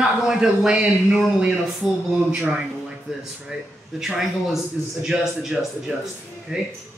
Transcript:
Not going to land normally in a full-blown triangle like this, right? The triangle is adjust, adjust, adjust, okay?